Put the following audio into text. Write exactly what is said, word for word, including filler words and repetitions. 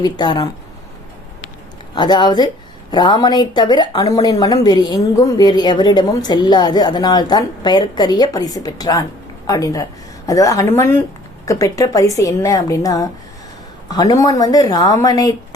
தெரிவித்தாராம். அதாவது ராமனை தவிர அனுமனின் மனம் வேறு எங்கும் வேறு எவரிடமும் செல்லாது, அதனால்தான் பெயர்க்கரிய பரிசு பெற்றான் அப்படின்றார். அதாவது ஹனுமனுக்கு பெற்ற பரிசு என்ன அப்படின்னா, ஹனுமன் வந்து ராமனை.